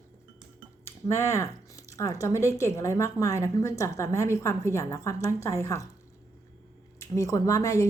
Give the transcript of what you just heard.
แม่อาจจะไม่ได้เก่งอะไรมากมายนะเพื่อนๆจ๋าแต่แม่มีความขยันและความตั้งใจค่ะ มีคนว่าแม่เย